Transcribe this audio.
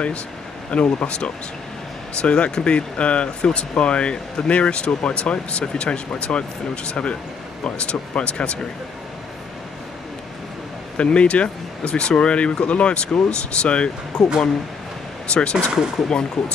And all the bus stops. So that can be filtered by the nearest or by type. So if you change it by type, then it will just have it by its category. Then media, as we saw earlier, we've got the live scores. So court one, sorry, centre court, court 1, court